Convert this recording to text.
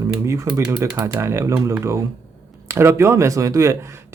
မျိုးမီးဖွင့်ပိတ်လုပ်တဲ့ခါကျရင်လည်းအလုပ်မလုပ်တော့ဘူး။အဲ့တော့ပြောရမယ်ဆိုရင်သူ့ရဲ့